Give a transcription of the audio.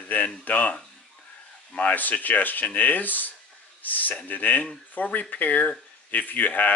Than done. My suggestion is send it in for repair if you have.